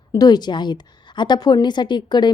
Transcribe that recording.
धुवायचे आहेत. आता फोडणीसाठी कढई.